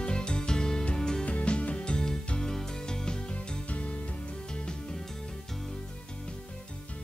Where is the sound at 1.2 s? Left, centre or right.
Left.